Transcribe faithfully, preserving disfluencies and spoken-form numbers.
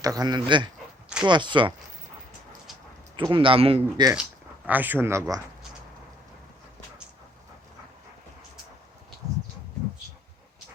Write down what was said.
딱 갔는데 또 왔어. 조금 남은 게 아쉬웠나 봐.